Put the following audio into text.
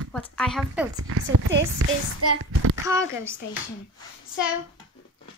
What I have built. So this is the cargo station. So